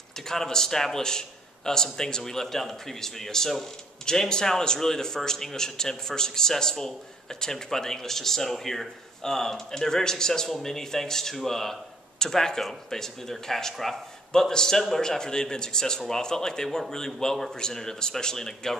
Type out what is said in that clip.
To kind of establish some things that we left out in the previous video. So Jamestown is really the first English attempt, first successful attempt by the English to settle here. And they're very successful, many thanks to tobacco, basically their cash crop. But the settlers, after they had been successful for a while, felt like they weren't really well representative, especially in a government.